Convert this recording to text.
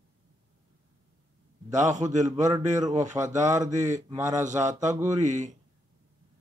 دا خو دلبر ډیر وفادار دی، مارا ذاته ګوري.